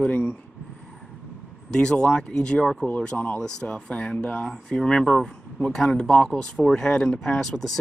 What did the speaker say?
Putting diesel-like EGR coolers on all this stuff. And if you remember what kind of debacles Ford had in the past with the